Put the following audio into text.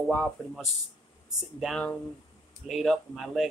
A while, pretty much sitting down, laid up with my leg.